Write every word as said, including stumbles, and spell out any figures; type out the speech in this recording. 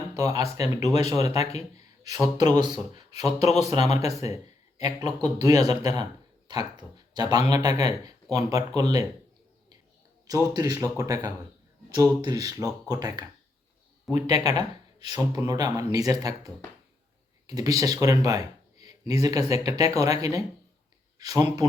তো আজকে আমি দুবাই শহরে থাকি সতেরো বছর। সতেরো বছর আমার কাছে এক লক্ষ দুই হাজার দেড়হাম থাকতো, যা বাংলা টাকায় কনভার্ট করলে চৌত্রিশ লক্ষ টাকা হয়। চৌত্রিশ লক্ষ টাকা। ওই টাকাটা সম্পূর্ণটা আমার নিজের থাকতো। কিন্তু বিশ্বাস করেন ভাই, নিজের কাছে একটা টাকাও রাখি নাই, সম্পূর্ণ।